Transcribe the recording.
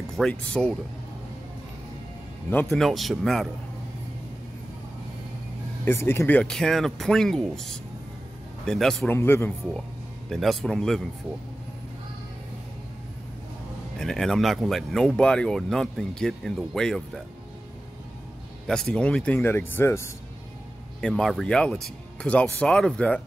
Grape soda. Nothing else should matter. It can be a can of Pringles. Then that's what I'm living for. Then that's what I'm living for. And I'm not going to let nobody or nothing get in the way of that. That's the only thing that exists in my reality. Because outside of that,